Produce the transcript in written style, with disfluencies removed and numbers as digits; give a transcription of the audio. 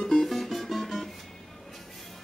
(no speech)